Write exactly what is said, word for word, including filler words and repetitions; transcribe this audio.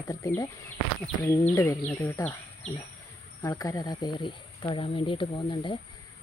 ക്ഷേത്രത്തിന്റെ ഫ്രണ്ട് വരുന്നത് കേട്ടോ. കണ്ടോ, ആൾക്കാരതാ കയറി തൊഴാൻ വേണ്ടിയിട്ട് പോകുന്നുണ്ട്.